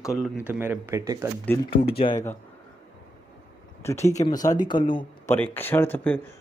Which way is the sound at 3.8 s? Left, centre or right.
Centre.